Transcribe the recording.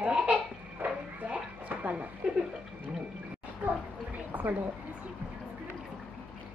魚。これ。